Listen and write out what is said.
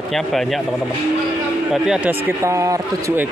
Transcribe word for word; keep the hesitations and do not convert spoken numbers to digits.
Banyak teman-teman. Berarti ada sekitar tujuh ekor.